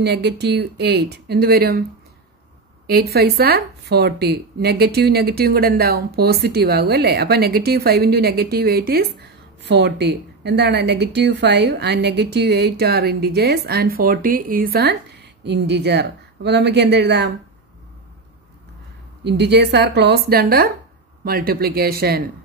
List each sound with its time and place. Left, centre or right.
0.0 s a woman's voice: right
2.9 s a woman's voice: right
19.2 s a woman's voice: right